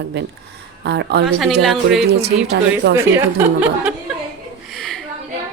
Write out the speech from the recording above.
থাকবেন। আর অলরেডি যারা করে দিয়েছেন তাদেরকে অসংখ্য ধন্যবাদ।